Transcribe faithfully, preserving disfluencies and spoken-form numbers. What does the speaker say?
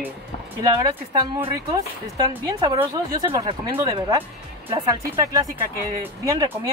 Y la verdad es que están muy ricos, están bien sabrosos, yo se los recomiendo de verdad. La salsita clásica que bien recomiendo.